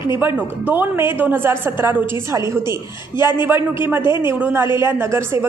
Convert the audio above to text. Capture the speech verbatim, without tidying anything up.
निवडणूक दोन मे दोन हजार सतरा रोजी झाली होती. या निवडणुकीमध्ये निवडून आलेल्या नगरसेवक.